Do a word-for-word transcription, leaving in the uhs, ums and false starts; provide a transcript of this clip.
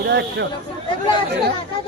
একশো।